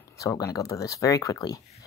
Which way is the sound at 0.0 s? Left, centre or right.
Centre.